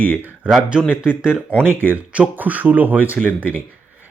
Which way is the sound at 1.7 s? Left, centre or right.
Right.